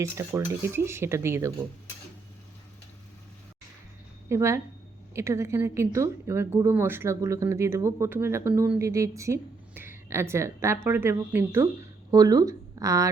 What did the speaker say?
পেস্টটা করে রেখেছি সেটা দিয়ে দেবো। এবার এটা এখানে কিন্তু এবার গুঁড়ো মশলাগুলো এখানে দিয়ে দেবো। প্রথমে দেখো নুন দিয়ে দিচ্ছি। আচ্ছা, তারপরে দেবো কিন্তু হলুদ আর।